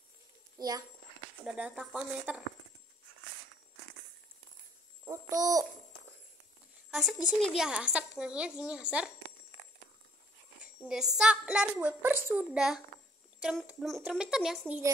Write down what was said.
Ya, udah ada tachometer. Untuk hazard di sini dia hazard tengahnya sini hazard. Ini solar wiper sudah belum intermittent ya, ini.